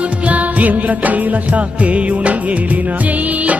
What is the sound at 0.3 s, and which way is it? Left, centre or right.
Music, right.